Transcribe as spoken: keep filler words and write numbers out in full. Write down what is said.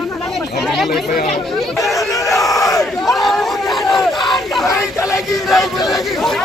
नहीं चलेगी, नहीं चलेगी।